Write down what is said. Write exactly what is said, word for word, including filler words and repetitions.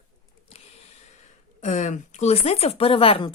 Е, Колесниця в перевернутому.